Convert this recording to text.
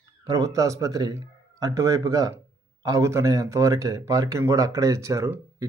ప్రభుత్వ ఆసుపత్రి అటువైపుగా ఆగుతున్నాయి ఎంతవరకే. పార్కింగ్ కూడా అక్కడే ఇచ్చారు.